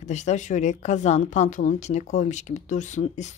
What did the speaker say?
Arkadaşlar şöyle kazağını pantolonun içine koymuş gibi dursun.